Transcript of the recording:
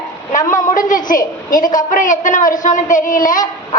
நம்ம முடிஞ்சிச்சு, இதுக்கப்புறம் எத்தனை வருஷம்னு தெரியல.